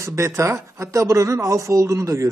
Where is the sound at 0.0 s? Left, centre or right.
Right.